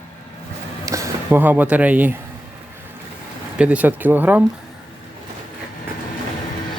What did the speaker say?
Вага батареї 50 кг.